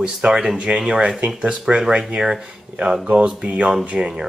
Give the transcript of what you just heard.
We start in January. I think this spread right here goes beyond January.